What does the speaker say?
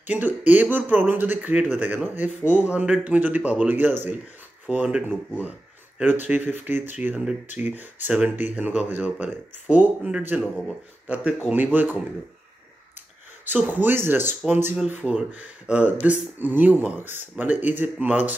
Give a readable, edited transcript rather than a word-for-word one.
কিন্তু এইবোৰ প্ৰব্লেম যদি ক্ৰিয়েট হৈ থাকে ন, সেই 400 তুমি যদি পাবলগীয়া আছিল, 400 নোপোৱা, সেইটো 350, 300, 370 সেনেকুৱা হৈ যাব পাৰে। 400 যে নহ'ব, তাতে কমিবই কমিব। So who is responsible for this new marks? মানে এই যে মাৰ্কছ।